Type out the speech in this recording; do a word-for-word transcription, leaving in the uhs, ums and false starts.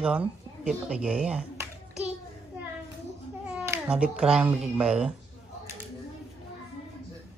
Con điệp là dễ à? Nó điệp cram thì mở.